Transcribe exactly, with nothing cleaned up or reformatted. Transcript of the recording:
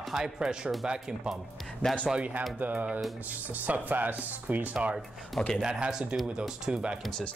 High pressure vacuum pump. That's why we have the suck fast, squeeze hard. Okay, that has to do with those two vacuum systems.